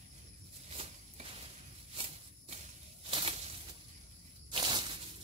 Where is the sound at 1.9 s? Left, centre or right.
Right.